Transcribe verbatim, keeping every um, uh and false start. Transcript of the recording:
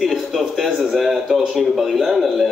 לכתוב תזה, זה היה תואר שני בבר אילן, על...